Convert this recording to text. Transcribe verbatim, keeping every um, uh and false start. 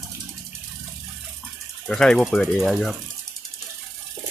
ก็ใครก็เปิดแอร์อยู่ครับ